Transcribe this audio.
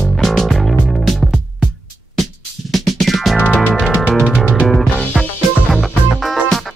(no speech)